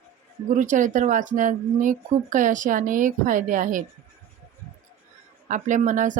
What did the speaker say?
गुरुचरित्र वाचण्याने खूप काही असे अनेक फायदे आहेत. आपल्या मनास.